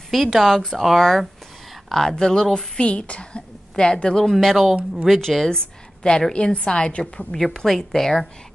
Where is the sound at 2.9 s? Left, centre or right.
Left.